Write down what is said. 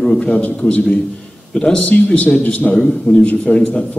Crabs at Kosi Bay. But as Sizwe said just now, when he was referring to that